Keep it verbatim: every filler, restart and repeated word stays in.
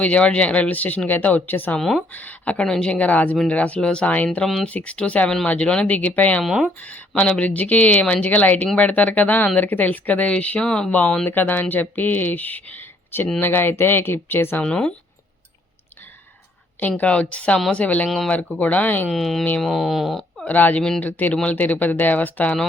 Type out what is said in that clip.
Vijayawada railway స్టేషన్కి అయితే వచ్చేసాము. అక్కడ నుంచి ఇంకా రాజమండ్రి. అసలు సాయంత్రం six to seven మధ్యలోనే దిగిపోయాము. మన బ్రిడ్జ్కి మంచిగా లైటింగ్ పెడతారు కదా, అందరికీ తెలుసు కదా ఈ విషయం, బాగుంది కదా అని చెప్పి చిన్నగా అయితే క్లిప్ చేసాను. ఇంకా వచ్చేసాము శివలింగం వరకు కూడా. మేము రాజమండ్రి తిరుమల తిరుపతి దేవస్థానం.